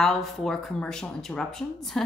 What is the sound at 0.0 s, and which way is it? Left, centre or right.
Speech, centre.